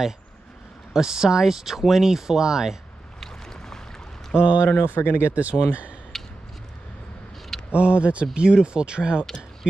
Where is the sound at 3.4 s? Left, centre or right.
Centre.